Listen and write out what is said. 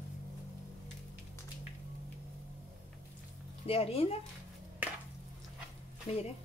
De harina. Mire.